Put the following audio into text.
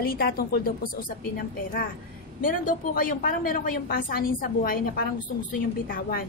Balita tungkol daw po sa usapin ng pera. Meron daw po kayong, parang meron kayong pasanin sa buhay na parang gustong-gusto niyong bitawan.